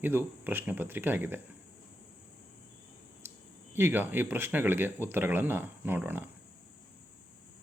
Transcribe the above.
ಇದು ಪ್ರಶ್ನೆ ಪತ್ರಿಕೆ ಆಗಿದೆ. ಈಗ ಈ ಪ್ರಶ್ನೆಗಳಿಗೆ ಉತ್ತರಗಳನ್ನು ನೋಡೋಣ.